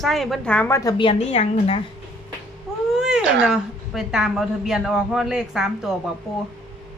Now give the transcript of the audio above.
ใช่เพิ่นถามว่าทะเบียนนี่ยังนะ โอ้ยเนาะไปตามเอาทะเบียนออกฮอดเลขสามตัวบ่ปู